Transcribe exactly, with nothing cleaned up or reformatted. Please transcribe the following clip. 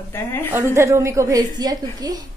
और उधर रोमी को भेज दिया क्योंकि।